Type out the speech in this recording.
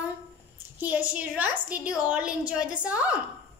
Here she runs. Did you all enjoy the song?